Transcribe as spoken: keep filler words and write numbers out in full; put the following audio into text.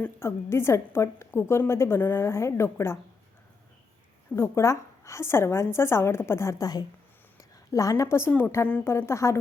अगदी झटपट कुकरमध्ये बनवणार आहे ढोकळा. ढोकळा हा सर्वांचाच आवडता पदार्थ आहे. लहानापासून मोठ्यांपर्यंत हा.